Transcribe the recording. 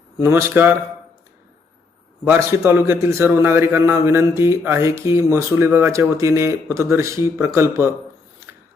नमस्कार. बार्शी तालुक्यातील सर्व नागरिकांना विनंती आहे की महसूल विभागाच्या वतीने पथदर्शी प्रकल्प.